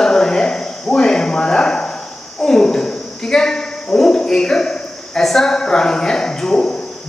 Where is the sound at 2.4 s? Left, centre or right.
Centre.